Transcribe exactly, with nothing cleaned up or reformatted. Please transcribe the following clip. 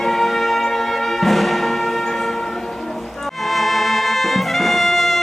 (no speech)